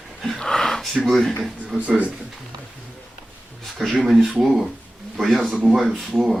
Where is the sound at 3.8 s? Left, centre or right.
Centre.